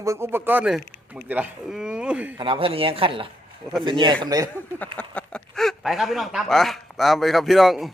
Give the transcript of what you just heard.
เบิ่งอุปกรณ์นี่ มึงจะไร อู้ย ขนาดท่านแยงขั้นล่ะ ท่าน แยงทำไรไปครับพี่น้องตาม ไปตามไปครับพี่น้อง